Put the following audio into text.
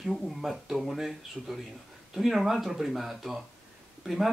Più un mattone su Torino. Torino ha un altro primato.